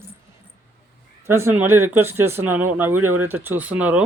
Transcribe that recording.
Friends, నేను మళ్ళీ request చేస్తున్నాను, నా వీడియో ఎవరైతే చూస్తున్నారో.